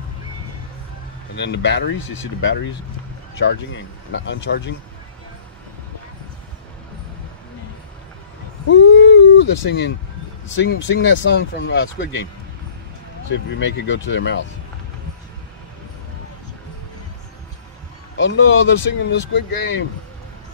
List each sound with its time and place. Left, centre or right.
1.3 s speech: left
8.6 s a sound: left
10.5 s speech: left
13.3 s speech: left
18.1 s speech: left